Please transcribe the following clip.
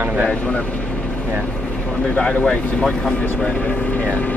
Yeah, do you want to move it out of the way because it might come this way a bit. Yeah.